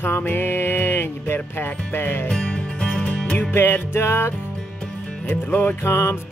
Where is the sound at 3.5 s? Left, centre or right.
Left.